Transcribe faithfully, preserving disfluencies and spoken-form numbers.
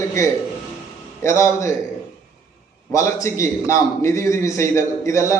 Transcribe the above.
ஏதாவது வளர்ச்சிக்கு நாம் நிதியுதவி செய்தல், இதெல்லாம்.